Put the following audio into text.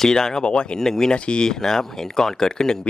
ซีดานเขาบอกว่าเห็น 1 วินาทีนะครับ เห็นก่อนเกิดขึ้น 1